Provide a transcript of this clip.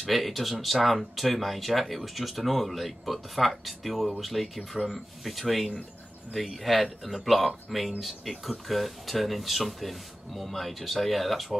It doesn't sound too major, it was just an oil leak, but the fact the oil was leaking from between the head and the block means it could turn into something more major. So yeah, that's why.